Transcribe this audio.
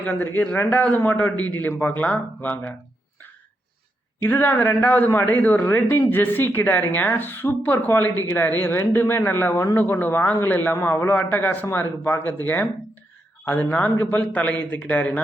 வந்திருக்கு. ரெண்டாவது மாட்டோட டீட்டெயிலையும் பார்க்கலாம் வாங்க. இதுதான் அந்த ரெண்டாவது மாடு. இது ஒரு ரெட்டின் ஜெர்சி கிடாரிங்க. சூப்பர் குவாலிட்டி கிடாரி. ரெண்டுமே நல்லா ஒன்றுக்கு ஒன்று வாங்கல இல்லாமல் அவ்வளோ அட்டகாசமாக இருக்குது பார்க்கறதுக்கு. அது 4 பல் தலையீத்து கிடாரினா.